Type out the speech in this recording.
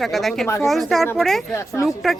টাকা। দেখেন ফলস দেওয়ার পরে লুকটা।